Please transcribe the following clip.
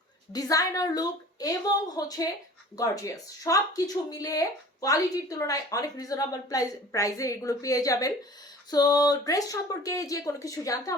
Designer look এবং হচ্ছে gorgeous, সব কিছু মিলে কোয়ালিটির তুলনায় অনেক রিজনেবল প্রাইসে এগুলো পেয়ে যাবেন। সো ড্রেস সম্পর্কে যে কোনো কিছু জানতে।